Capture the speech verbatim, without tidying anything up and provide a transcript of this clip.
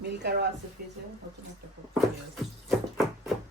Milk আরো আছে ফ্রিজে, নতুন একটা।